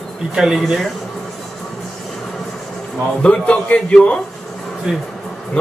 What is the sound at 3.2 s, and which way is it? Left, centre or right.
A man's voice, centre.